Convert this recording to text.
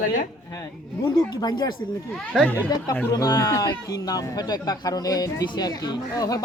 হ্যাঁ। বন্দুক কি ভাঙ্গে আসছিল নাকি? এটা একটা পুরোনা কি নাম হয়তো একটা কারণে দিছে আর কি।